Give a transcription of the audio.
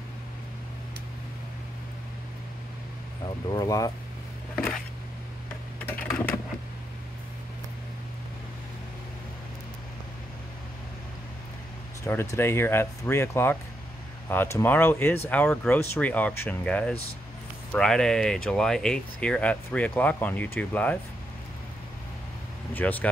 Outdoor lot. Started today here at 3 o'clock. Tomorrow is our grocery auction, guys. Friday, July 8th, here at 3 o'clock on YouTube Live. Just got